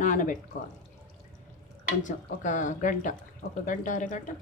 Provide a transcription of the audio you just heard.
నానబెట్టుకోవాలి. కొంచెం ఒక గంట అరగంట.